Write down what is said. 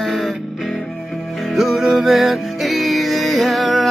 Could have been easier.